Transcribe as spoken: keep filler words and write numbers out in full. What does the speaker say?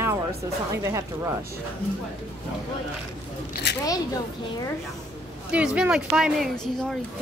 Hour, so it's not like they have to rush. Randy don't care. Dude, it's been like five minutes. He's already.